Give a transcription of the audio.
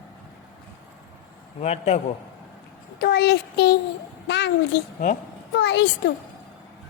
વાર્તા કહો. પોલીસની ડાંગુજી. હા. પોલીસનું.